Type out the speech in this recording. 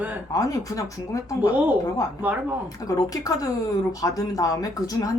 아니, 그냥 궁금했던 거야. 뭐? 별거 아니야. 말해봐. 그러니까 럭키 카드로 받은 다음에 그 중에 한